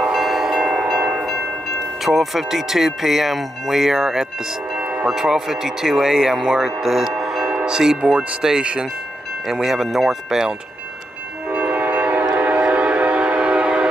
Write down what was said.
12:52 p.m. we are at the, or 12:52 a.m. we're at the Seaboard Station, and we have a northbound.